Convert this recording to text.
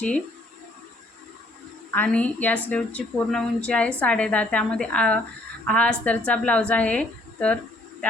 आणि या स्लीवची पूर्ण उंची आहे 10.5. त्यामध्ये हा अस्तरचा ब्लाऊज आहे. तर.